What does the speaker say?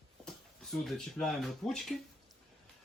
Всюди чіпляємо липучки.